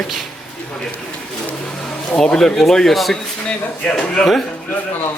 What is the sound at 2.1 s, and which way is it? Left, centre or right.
Speech, centre.